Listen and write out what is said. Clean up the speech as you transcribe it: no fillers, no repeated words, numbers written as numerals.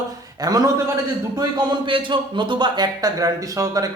এমন হতে পারে যে দুটোই কমন পেয়েছো, নতুবা একটা গ্যারান্টি সহকারে।